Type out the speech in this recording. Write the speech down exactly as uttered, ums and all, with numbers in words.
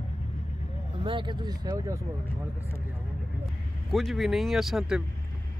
मैं क्या तुसी सो जाओ, सुबह कॉल कर सकदे हो। कुछ भी नहीं, असां ते।